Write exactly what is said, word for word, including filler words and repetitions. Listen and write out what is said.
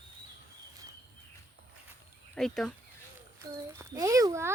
এই তো। এই।